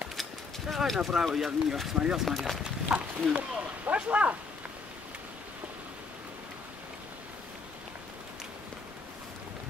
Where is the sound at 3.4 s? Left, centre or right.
Right.